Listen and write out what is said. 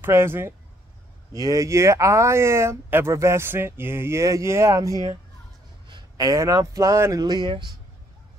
Present. Yeah, yeah, I am effervescent. Yeah, yeah, yeah, I'm here. And I'm flying in Lears.